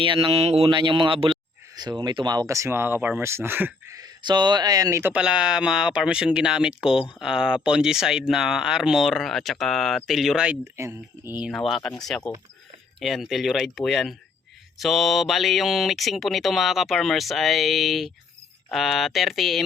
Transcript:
Yan ang una niyang mga bula. So may tumawag kasi mga ka-farmers, no. So ayan, ito pala mga ka-farmers yung ginamit ko, fungicide na Armor at saka Telluride. Ayan, inawakan kasi ako. Ayan, Telluride po yan. So bali yung mixing po nito mga ka-farmers ay 30